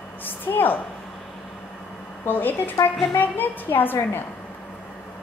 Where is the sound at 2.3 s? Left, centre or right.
Left.